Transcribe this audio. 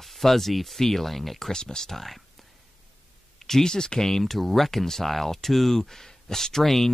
Fuzzy feeling at Christmas time. Jesus came to reconcile two estranged